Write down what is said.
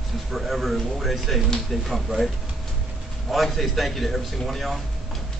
Since forever, what would I say when this day comes, right? All I can say is thank you to every single one of y'all.